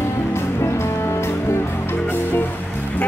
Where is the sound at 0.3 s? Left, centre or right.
Left.